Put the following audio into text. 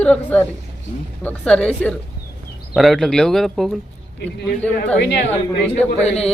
ఒకసారి వేసారు. మరి వాటికి లేవు కదా పోగులు. ఇప్పుడు లేవు తమ్మి, అప్పుడు ఉండే పోయినాయి.